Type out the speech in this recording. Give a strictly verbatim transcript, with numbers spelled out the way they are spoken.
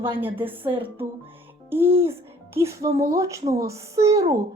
Десерту із кисломолочного сиру.